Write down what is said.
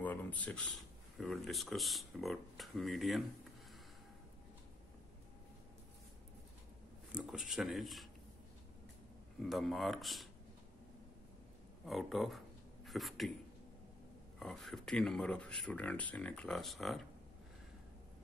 Volume 6, we will discuss about median. The question is, the marks out of 50 number of students in a class are.